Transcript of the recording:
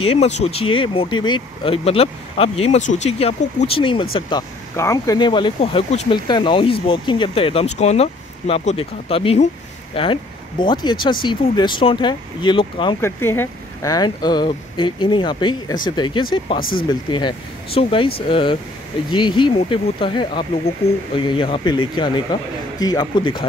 ये मत सोचिए मोटिवेट, मतलब आप ये मत सोचिए कि आपको कुछ नहीं मिल सकता। काम करने वाले को हर कुछ मिलता है। Now he is working at the Adams Corner, मैं आपको दिखाता भी हूँ। एंड बहुत ही अच्छा sea food restaurant है, ये लोग काम करते हैं एंड इन्हें यहाँ पे ऐसे तरीके से पासेस मिलते हैं। सो गाइस, ये ही मोटिव होता है आप लोगों को यहाँ पे लेके आने का कि आपको दिखाया।